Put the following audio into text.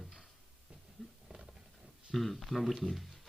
Мабуть, ні.